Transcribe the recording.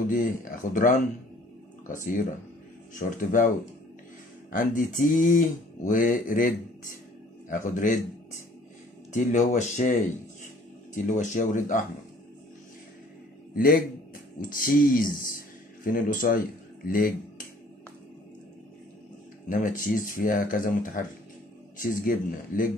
إيه؟ اخد run قصيرة، short vowel. عندي tea و red، اخد red. Tea اللي هو الشاي، tea اللي هو الشاي، و red أحمر. Leg و cheese، فين القصير؟ Leg. إنما cheese فيها كذا متحرك. Cheese جبنة، leg.